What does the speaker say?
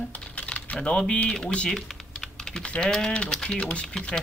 자, 너비 50픽셀, 높이 50픽셀.